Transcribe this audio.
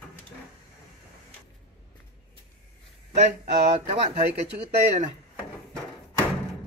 Đây, các bạn thấy cái chữ T này này.